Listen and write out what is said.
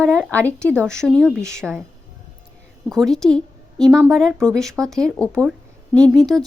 আরেকটি দর্শনীয় বিস্ময়। ঘড়িটি ইমামবাড়ার প্রবেশপথের ওপর নির্মিত।